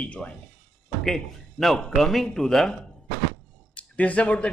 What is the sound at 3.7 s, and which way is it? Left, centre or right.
Speech, centre.